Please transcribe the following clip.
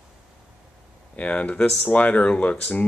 And this slider looks